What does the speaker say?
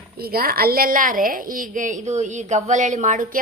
ಈಗ ಅಲ್ಲೆಲ್ಲಾರೆ ಈಗ ಇದು ಈ ಗವ್ವಲೇಳಿ ಮಾಡೋಕೆ.